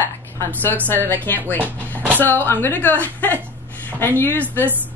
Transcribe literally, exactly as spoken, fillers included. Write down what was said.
I'm so excited, I can't wait. So I'm gonna go ahead and use this.